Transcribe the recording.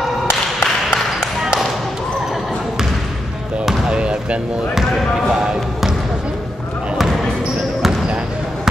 So I Venmo 55 and 25 cash.